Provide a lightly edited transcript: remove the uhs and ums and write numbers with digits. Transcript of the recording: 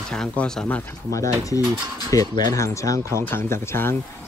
ช้างก็สามารถทักเข้ามาได้ที่เพจแหวนหางช้างของขลังจากช้าง